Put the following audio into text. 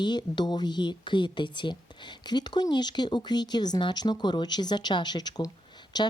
Довгі китиці. Квітконіжки у квітів значно коротші за чашечку.